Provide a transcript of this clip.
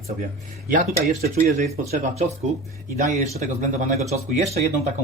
Sobie. Ja tutaj jeszcze czuję, że jest potrzeba czosnku i daję jeszcze tego zblendowanego czosnku, jeszcze jedną taką.